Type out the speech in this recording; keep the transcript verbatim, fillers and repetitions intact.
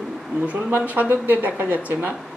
মুসলমান সাধকদের দেখা যাচ্ছে না।